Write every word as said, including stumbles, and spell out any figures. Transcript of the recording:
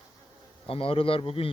Ama arılar bugün